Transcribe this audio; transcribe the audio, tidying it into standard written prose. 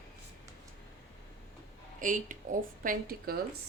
Eight of Pentacles.